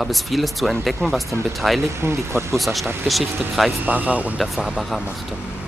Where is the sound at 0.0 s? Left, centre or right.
Centre.